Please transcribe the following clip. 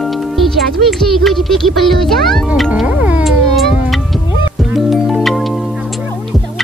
Hey, Jasmine, you go to Picky Palooza?